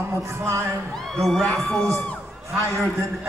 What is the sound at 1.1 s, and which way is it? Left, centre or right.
Speech, centre.